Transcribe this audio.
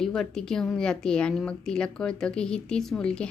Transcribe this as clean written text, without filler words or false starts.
वरती घेऊन जाते आणि मग तिला कळतं की ही तीच मुलगी.